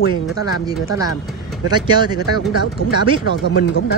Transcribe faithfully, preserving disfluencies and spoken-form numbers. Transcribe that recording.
Quyền người ta làm gì người ta làm, người ta chơi thì người ta cũng đã cũng đã biết rồi, và mình cũng đã.